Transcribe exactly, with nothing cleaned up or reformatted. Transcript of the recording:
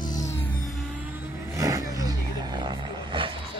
수영이 형 얘기 들어보면.